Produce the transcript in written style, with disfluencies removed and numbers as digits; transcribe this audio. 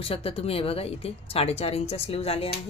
शकता तुम्ही, हे बघा, इथे 4.5 इंच स्लीव झाले आहे.